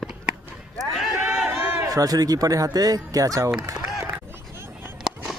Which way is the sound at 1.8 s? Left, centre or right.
Right.